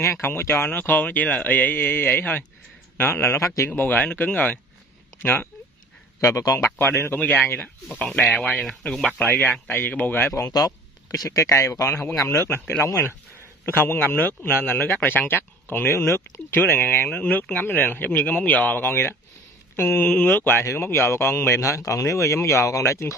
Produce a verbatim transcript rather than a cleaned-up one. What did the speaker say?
Không có cho nó khô, nó chỉ là ì ì ì ì thôi. Đó là nó phát triển cái bộ rễ nó cứng rồi. Đó. Rồi bà con bật qua đi nó cũng mới ra vậy đó, bà con đè qua vậy nè, nó cũng bật lại ra, tại vì cái bộ rễ bà con tốt, cái cái cây bà con nó không có ngâm nước nè, cái lóng này nè, nó không có ngâm nước nên là nó rất là săn chắc. Còn nếu nước chứa là ngang ngang nó nước ngấm này nè, giống như cái móng giò bà con vậy đó, nước hoài thì cái móng giò bà con mềm thôi. Còn nếu cái móng giò bà con để trên.